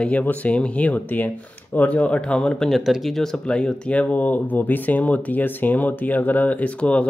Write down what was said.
है वो सेम ही होती है। और जो 5875 की जो सप्लाई होती है वो भी सेम होती है, सेम होती है। अगर इसको अगर।